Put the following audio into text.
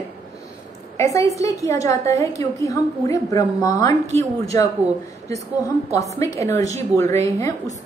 ऐसा इसलिए किया जाता है क्योंकि हम पूरे ब्रह्मांड की ऊर्जा को, जिसको हम कॉस्मिक एनर्जी बोल रहे हैं,